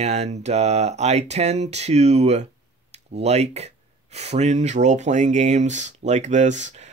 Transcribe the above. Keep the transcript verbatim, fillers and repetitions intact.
And uh, I tend to like fringe role-playing games like this.